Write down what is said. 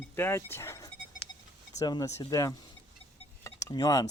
5. Це в нас іде нюанс.